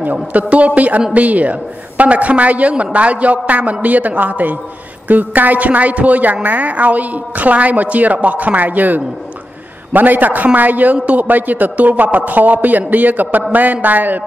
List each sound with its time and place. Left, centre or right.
0.0 s a man's voice: right